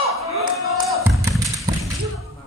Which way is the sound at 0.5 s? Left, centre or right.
Centre.